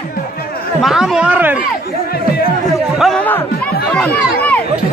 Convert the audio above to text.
மாமா ஓடுறாரு. மாமா.